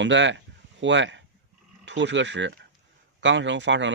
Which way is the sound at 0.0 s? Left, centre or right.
Right.